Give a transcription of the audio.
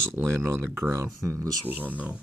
Landing on the ground. This was on the